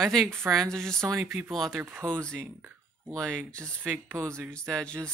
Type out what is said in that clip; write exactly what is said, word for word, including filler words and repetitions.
I think, friends, there's just so many people out there posing, like just fake posers that just